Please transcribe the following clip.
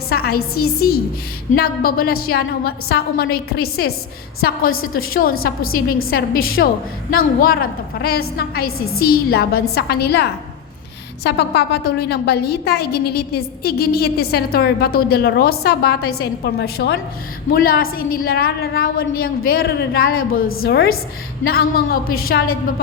Sa ICC. Nagbabala siya sa umano'y krisis sa konstitusyon sa posibleng serbisyo ng warrant of arrest ng ICC laban sa kanila. Sa pagpapatuloy ng balita, iginiit ni Senator Bato de la Rosa batay sa impormasyon mula sa inilalarawan niyang very reliable source na ang mga opisyal at iba